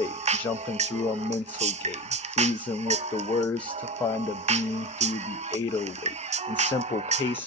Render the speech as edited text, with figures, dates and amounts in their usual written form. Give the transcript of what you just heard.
Jumping through a mental gate, freezing with the words to find a being through the 808. In simple pace.